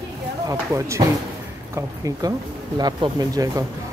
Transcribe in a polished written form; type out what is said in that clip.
आपको अच्छी कंपनी का लैपटॉप मिल जाएगा।